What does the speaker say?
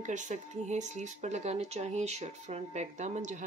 कर सकती हैं। स्लीव्स पर लगाना चाहें, shirt front back दामन जहाँ।